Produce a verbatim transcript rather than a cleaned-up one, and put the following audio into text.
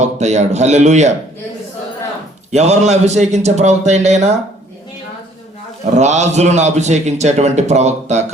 ప్రవక్త అయ్యాడు. హల్లెలూయా. ఎవరిని అభిషేకించే ప్రవక్త అయ్యిండు ఆయన? రాజులను అభిషేకించేటువంటి ప్రవక్త.